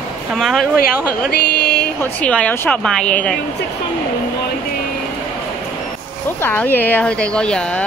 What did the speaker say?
同埋佢會有佢嗰啲好似話有 shop 賣嘢嘅。要積分換喎呢啲。好搞嘢啊！佢哋個樣。